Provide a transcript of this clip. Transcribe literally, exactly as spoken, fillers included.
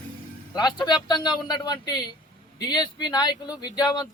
రాష్ట్ర వ్యాప్తంగా ఉన్నటువంటి డిఎస్పి నాయకులు, విద్యావంతులు.